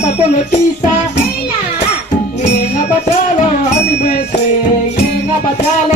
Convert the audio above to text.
Polo tisa. Nge ngapa chalo ali mese, nge ngapa chalo.